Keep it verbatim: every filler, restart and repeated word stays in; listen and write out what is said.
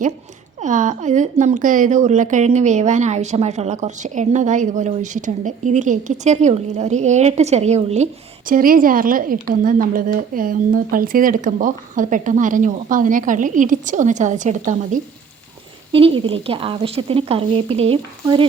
ഇത് നമുക്ക് ഇത് ഉരുളക്കിഴങ്ങ് വേവാൻ ആവശ്യമായിട്ടുള്ള കുറച്ച് എണ്ണ ദാ ഇതുപോലെ ഒഴിച്ചിട്ടുണ്ട്. ഇതിലേക്ക് ചെറിയ ഉള്ളിയിൽ ഒരു ഏഴെട്ട് ചെറിയ ഉള്ളി ചെറിയ ജാറിൽ ഇട്ടൊന്ന് നമ്മളിത് ഒന്ന് പൾസ് ചെയ്തെടുക്കുമ്പോൾ അത് പെട്ടെന്ന് അരഞ്ഞു പോകും. അപ്പോൾ അതിനേക്കാട്ടിൽ ഇടിച്ച് ഒന്ന് ചതച്ചെടുത്താൽ മതി. ഇനി ഇതിലേക്ക് ആവശ്യത്തിന് കറിവേപ്പിലയും ഒരു